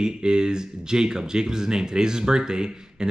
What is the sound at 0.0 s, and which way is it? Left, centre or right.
Speech, right.